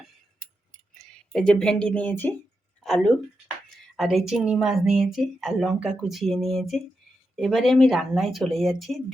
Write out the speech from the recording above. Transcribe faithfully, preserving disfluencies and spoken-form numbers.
এই যে ভেন্ডি নিয়েছি, আলু আর এই চিংড়ি মাছ নিয়েছি আর লঙ্কা কুচিয়ে নিয়েছি। এবারে আমি রান্নায় চলে যাচ্ছি।